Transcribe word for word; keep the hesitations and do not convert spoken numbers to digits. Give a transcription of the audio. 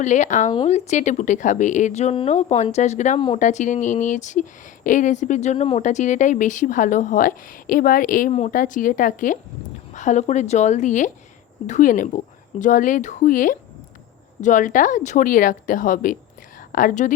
হলে আঙুল চেটে পুটে খাবে। এর জন্য পঞ্চাশ গ্রাম মোটা চিড়ে নিয়ে নিয়েছি। এই রেসিপির জন্য মোটা চিড়েটাই বেশি ভালো হয়। এবার এই মোটা চিড়েটাকে ভালো করে জল দিয়ে ধুয়ে নেব। জলে ধুয়ে জলটা ঝরিয়ে রাখতে হবে। আর যদি